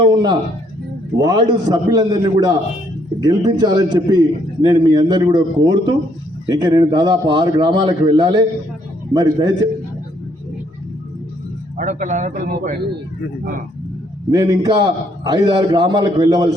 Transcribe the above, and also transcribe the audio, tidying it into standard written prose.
ఉన్న వార్డు సభ్యులందరినీ కూడా గెలిపించాలని చెప్పి నేను మీ అందరినీ కూడా కోరుతూ, ఇంకా నేను దాదాపు 6 గ్రామాలకు వెళ్ళాలి. మరి దయచేసి నేను ఇంకా 5-6 గ్రామాలకు వెళ్ళవలసి.